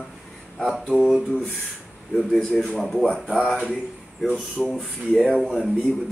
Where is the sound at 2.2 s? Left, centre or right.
Centre.